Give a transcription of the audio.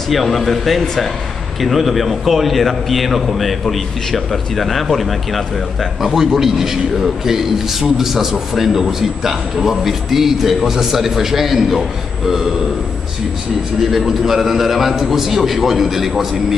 Sia un'avvertenza che noi dobbiamo cogliere appieno come politici, a partire da Napoli, ma anche in altre realtà. Ma voi politici, che il Sud sta soffrendo così tanto, lo avvertite? Cosa state facendo? Si deve continuare ad andare avanti così o ci vogliono delle cose in meno?